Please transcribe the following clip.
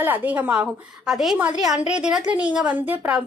அதிகமாகும். அதே மாதிரி அன்றைய தினத்துல நீங்க வந்து